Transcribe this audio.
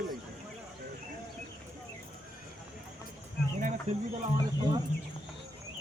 Selfie তোলা আমাদের।